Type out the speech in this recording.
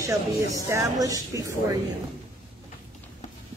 Shall be established before you.